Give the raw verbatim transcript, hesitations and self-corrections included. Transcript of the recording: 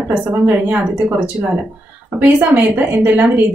പ്രസവം കഴിഞ്ഞ ആദ്യത്തെ കുറച്ചു കാലം. അപ്പോൾ ഈ സമയത്ത് എന്തെല്ലാം രീതി